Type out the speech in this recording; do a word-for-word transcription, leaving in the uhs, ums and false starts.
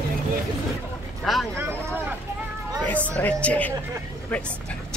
Best receh, best.